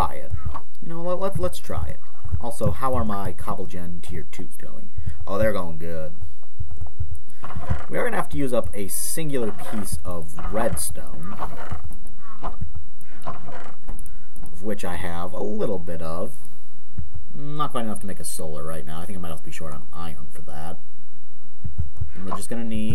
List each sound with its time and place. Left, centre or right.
0.0 s a sound: centre
2.4 s speech: centre
7.4 s speech: centre
13.1 s a sound: centre
14.5 s speech: centre
17.4 s speech: centre
22.1 s speech: centre